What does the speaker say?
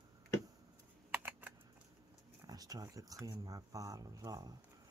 I start to clean my bottles off.